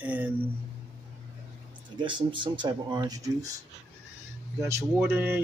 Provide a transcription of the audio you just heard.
And I guess some type of orange juice. You got your water in.